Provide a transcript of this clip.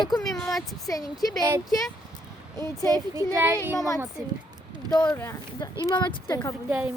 Okum İmam Hatip seninki. Benimki Tevfikleri İmam Hatip. Doğru yani. İmam Hatip de kabul. Tevfikler.